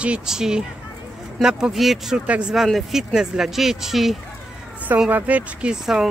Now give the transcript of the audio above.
Dzieci na powietrzu, tak zwany fitness dla dzieci. Są ławeczki, są.